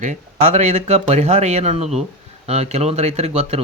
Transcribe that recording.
ಆದರೆ ಇದಕ್ಕೆ ಪರಿಹಾರ ಏನು ಅನ್ನೋದು ಕೆಲವೊಂದು ರೈತರಿಗೆ ಗೊತ್ತಿರುತ್ತೆ.